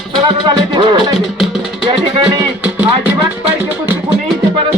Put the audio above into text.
चला आता झाले ते. या ठिकाणी अजिबात बारकी कुस्ती कुणीही शिफारस.